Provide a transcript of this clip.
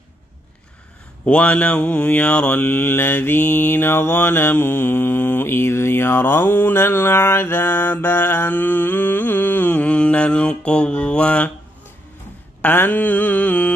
ولو يرى الذين ظلموا إذ يرون العذاب أن القوة.